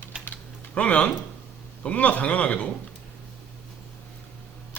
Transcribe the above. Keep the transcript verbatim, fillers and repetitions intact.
그러면 너무나 당연하게도.